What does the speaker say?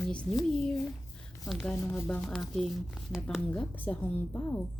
Chinese New Year. Magkano nga ba ang aking natanggap sa Hong Pao?